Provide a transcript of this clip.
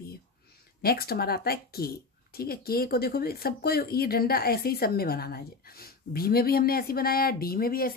Next हमारा आता है के, ठीक है। के को देखो भी, सबको ये डंडा ऐसे ही सब में बनाना है। बी में भी हमने ऐसे बनाया, डी में भी ऐसे।